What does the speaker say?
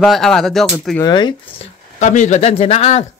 Ba, awa ta jok tu yoi. Kami ba jan chena ak.